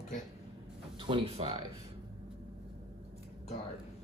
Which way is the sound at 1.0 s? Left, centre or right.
Centre.